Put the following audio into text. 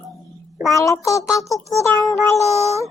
বলো তো এটাকে কি রং বলে?